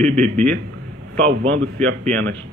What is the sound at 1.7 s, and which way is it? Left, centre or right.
Speech, centre.